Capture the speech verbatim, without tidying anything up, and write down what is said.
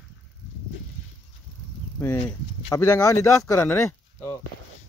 මේ අපි දැන් ආවේ නිදහස් කරන්න නේ. ඔව්.